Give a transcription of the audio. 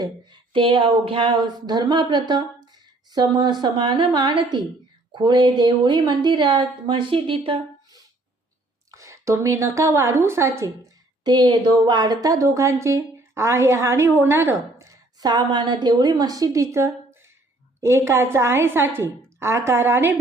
ते अवघ्या धर्माप्रत सम समान मानती. खुळे देऊळी मंदिरात मशिदीत तुम्ही नका वाढू साचे. ते वाढता दोघांचे आहे हानी होणार. सामान देवळी मशिदीत एकाच आहे साचे. आकाराने.